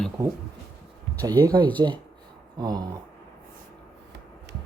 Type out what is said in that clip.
자, 얘가 이제